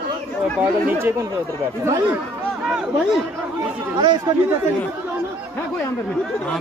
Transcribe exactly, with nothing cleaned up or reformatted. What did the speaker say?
पागल नीचे कौन उधर बैठा भाई भाई अरे इसको नीचे से है कोई अंदर में।